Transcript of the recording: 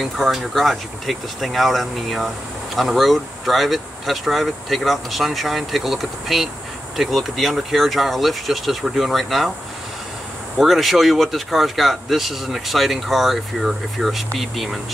Car in your garage. You can take this thing out on the road, drive it, test drive it, take it out in the sunshine, take a look at the paint, take a look at the undercarriage on our lifts, just as we're doing right now. We're going to show you what this car's got. This is an exciting car if you're a speed demon.